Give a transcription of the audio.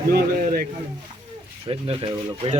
જ નખાય ઓલો પડ્યા.